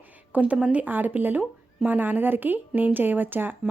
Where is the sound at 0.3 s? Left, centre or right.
Right.